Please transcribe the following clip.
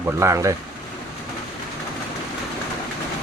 บนล่างเลย